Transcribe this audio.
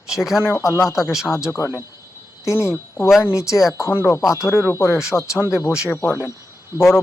সেখানেও আল্লাহ তাকে সাহায্য করলেন। তিনি কুয়ার নিচে একখণ্ড পাথরের উপরে স্বচ্ছন্দে বসে পড়লেন। বড়।